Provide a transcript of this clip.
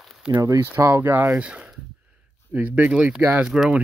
You know, these tall guys, these big leaf guys growing